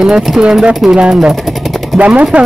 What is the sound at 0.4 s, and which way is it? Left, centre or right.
Speech, right.